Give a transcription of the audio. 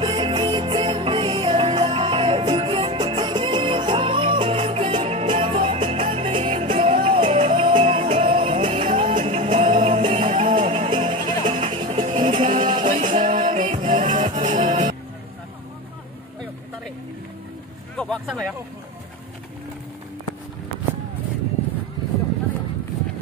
Ayo, tarik. Gua bawa ke sana ya.